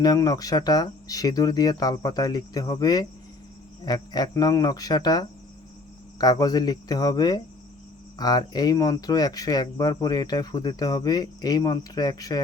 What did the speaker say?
নং নকশাটা সিঁদুর দিয়ে তালপাতায় লিখতে হবে। এক নং নকশাটা কাগজে লিখতে হবে। আর এই মন্ত্র 101 বার পরে এটাই ফু দিতে হবে। এই মন্ত্র 101।